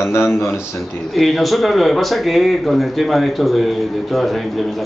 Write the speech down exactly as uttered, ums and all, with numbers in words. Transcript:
Andando en ese sentido? Y nosotros lo que pasa es que con el tema de esto de, de todas las implementaciones,